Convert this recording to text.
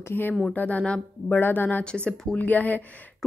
हैं। मोटा दाना, बड़ा दाना अच्छे से फूल गया है।